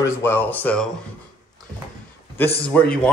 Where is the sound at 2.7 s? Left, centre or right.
Centre.